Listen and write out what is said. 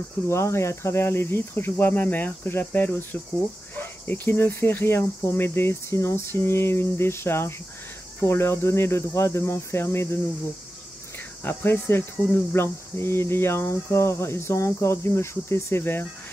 Le couloir et à travers les vitres, je vois ma mère que j'appelle au secours et qui ne fait rien pour m'aider sinon signer une décharge pour leur donner le droit de m'enfermer de nouveau. Après, c'est le trou blanc. Ils ont encore dû me shooter sévère.